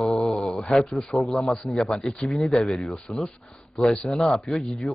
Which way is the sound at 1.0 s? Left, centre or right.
Centre.